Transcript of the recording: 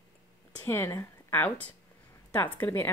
tin out. That's going to be an